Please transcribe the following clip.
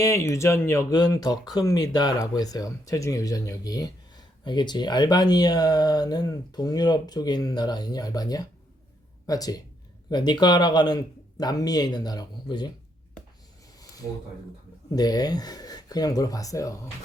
유전력은 더 큽니다. 라고 했어요. 체중의 유전력이. 알겠지? 알바니아는 동유럽 쪽에 있는 나라 아니니? 알바니아? 맞지? 그러니까 니카라과는 남미에 있는 나라고. 그지? 아무것도 알지 못합니다. 네. 그냥 물어봤어요.